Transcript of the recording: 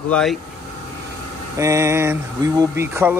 Light, and we will be color.